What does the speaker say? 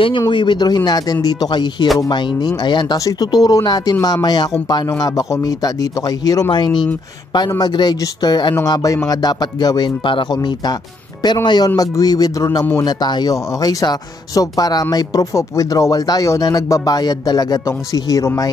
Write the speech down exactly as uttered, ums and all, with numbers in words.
Yan yung wi-withdrawin natin dito kay Hero Mining. Ayan, tapos ituturo natin mamaya kung paano nga ba kumita dito kay Hero Mining, paano mag-register, ano nga ba yung mga dapat gawin para kumita. Pero ngayon, mag-withdraw na muna tayo. Okay, sa, so para may proof of withdrawal tayo na nagbabayad talaga tong si Hero Mining.